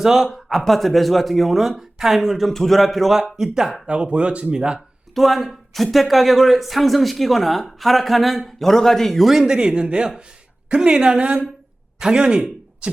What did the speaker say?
아파트 매수 같은 경우는 타이밍을 좀 조절할 필요가 있다라고 보여집니다. 또한 주택가격을 상승시키거나 하락하는 여러 가지 요인들이 있는데요. 금리 인하는 당연히